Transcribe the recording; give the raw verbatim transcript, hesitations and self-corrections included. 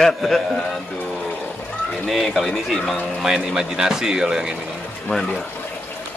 Aduh, ini kalau ini sih emang main imajinasi kalau yang ini. Mana dia?